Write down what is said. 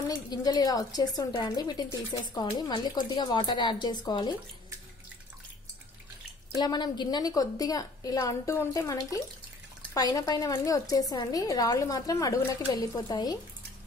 కొన్ని గింజలు ఇలా వచ్చేస్తుంటాయండి, వీటిని తీసేసుకోవాలి. మళ్ళీ కొద్దిగా వాటర్ యాడ్ చేసుకోవాలి. ఇలా మనం గిన్నెని కొద్దిగా ఇలా అంటూ ఉంటే మనకి పైన పైన అన్నీ వచ్చేసాయండి, రాళ్ళు మాత్రం అడుగునకి వెళ్ళిపోతాయి.